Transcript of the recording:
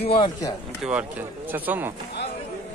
Var ki. Var ki. Necha so'm?